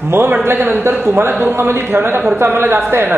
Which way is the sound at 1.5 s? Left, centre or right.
Right.